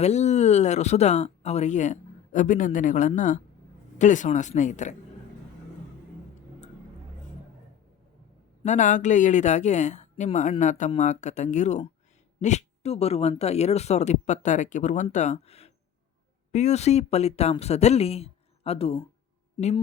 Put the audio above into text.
ನಾವೆಲ್ಲರೂ ಸುಧಾ ಅವರಿಗೆ ಅಭಿನಂದನೆಗಳನ್ನು ತಿಳಿಸೋಣ ಸ್ನೇಹಿತರೆ. ನಾನು ಆಗಲೇ ಹೇಳಿದ ಹಾಗೆ ನಿಮ್ಮ ಅಣ್ಣ, ತಮ್ಮ, ಅಕ್ಕ, ತಂಗಿರು ನೆಕ್ಸ್ಟು ಬರುವಂಥ 2026ಕ್ಕೆ ಬರುವಂಥ PUC ಫಲಿತಾಂಶದಲ್ಲಿ ಅದು ನಿಮ್ಮ.